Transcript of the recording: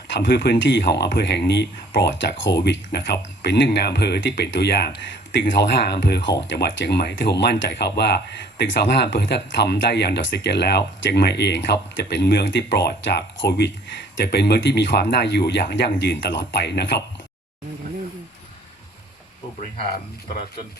ทำให้พื้นที่ของอำเภอแห่งนี้ปลอดจากโควิดนะครับ เป๋นนึ่งในอำเภอตี้เป๋นตั๋วอย่าง ตึง 25 อำเภอของจังหวัดเจียงใหม่ ตี้ผมมั่นใจ๋ครับว่าตึง 25 อำเภอถ้าทำได้อย่างดอยสะเก็ดแล้ว เจียงใหม่เองครับ จะเป๋นเมืองตี้ปลอดจากโควิด จะเป๋นเมืองตี้มีความน่าอยู่อย่างยั่งยืนตลอดไปนะครับ ผู้บริหารตลอดจน